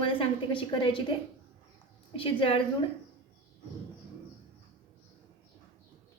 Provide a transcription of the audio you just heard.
मला सांगते कशी करायची ते. अशी जाडजूड.